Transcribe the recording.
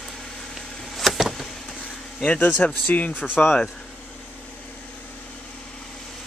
And it does have seating for 5.